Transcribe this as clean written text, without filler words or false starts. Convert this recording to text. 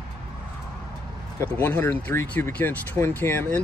Got the 103 cubic inch twin cam